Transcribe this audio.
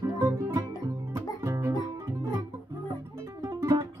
(no speech)